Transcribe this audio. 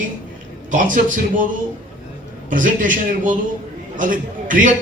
Concepts ಇರ್ಬೋದು, presentation ಇರ್ಬೋದು, ಅದು ಕ್ರಿಯೇಟ್.